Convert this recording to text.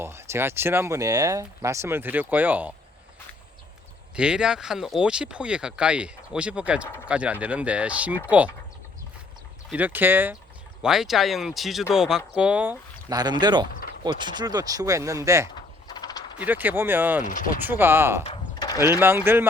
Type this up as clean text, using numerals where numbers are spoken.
제가 지난번에 말씀을 드렸고요. 대략 한 50포기 가까이, 50포기까지는 안 되는데 심고 이렇게 Y자형 지주도 받고 나름대로 고추줄도 치고 했는데, 이렇게 보면 고추가 얼망덜망.